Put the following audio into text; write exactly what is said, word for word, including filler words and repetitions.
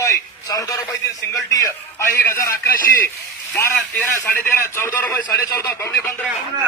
चौदा रुपये single T एक हजार अकराशे बारा तेरा साडे तेरा चौदा रुपये साडे चौदा पावणे पंधरा.